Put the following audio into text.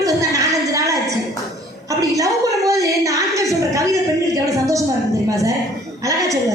வந்தா 4-5 நாள் ஆச்சு. அப்படி லவ் பண்ணும்போது இந்த ஆண்கள் சொல்ற கவிதை பெண்களுக்கு எவ்வளவு சந்தோஷமா இருக்கும் தெரியுமா சார்? அழகா சொல்லுவார்.